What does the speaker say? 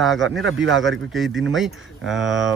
गर्ने र विवाह गरेको केही दिनमै।